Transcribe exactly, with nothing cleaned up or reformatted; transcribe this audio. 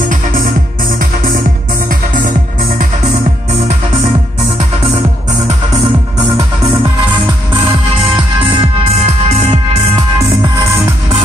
(no speech)